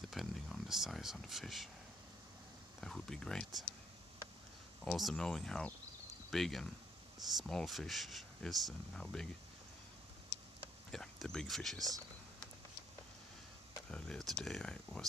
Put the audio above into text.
Depending on the size of the fish. That would be great. Also knowing how big and small fish is and how big, yeah, the big fish is. Earlier today I was